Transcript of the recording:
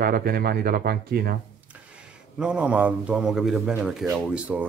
A piene mani dalla panchina? No, no, ma dovevamo capire bene perché avevo visto